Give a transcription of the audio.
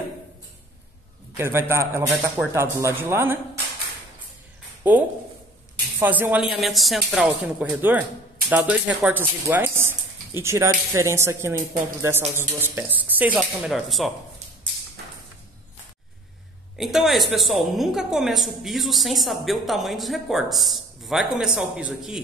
Que ela vai estar cortada do lado de lá, né? Ou fazer um alinhamento central aqui no corredor, dar dois recortes iguais e tirar a diferença aqui no encontro dessas duas peças. O que vocês acham melhor, pessoal? Então é isso, pessoal. Nunca comece o piso sem saber o tamanho dos recortes. Vai começar o piso aqui?